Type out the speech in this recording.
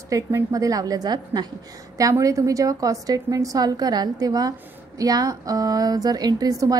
स्टेटमेंटमध्ये लावल्या जात नाही. त्यामुळे तुम्ही जेव्हा cost statement solve कराल तेव्हा या जर एंट्रीज तुम्हाला